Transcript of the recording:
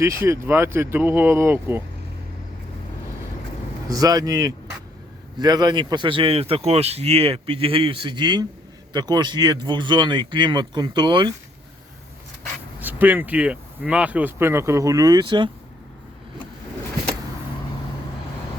2022 року. Для задніх пасажирів також є підігрів сидінь, також є двохзонний клімат-контроль. Спинки, нахил спинок регулюється.